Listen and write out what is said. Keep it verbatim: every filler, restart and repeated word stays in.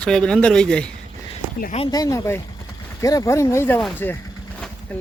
Soybean અંદર વહી જાય. એટલે હાન થાય ને ભાઈ, ઘરે ભરીને વહી જવાનું છે. એટલે.